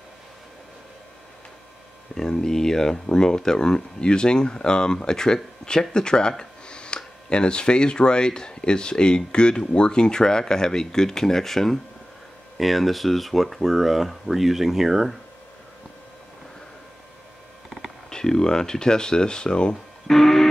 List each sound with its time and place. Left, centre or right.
2.1 s speech: centre
18.1 s speech: centre
20.1 s speech: centre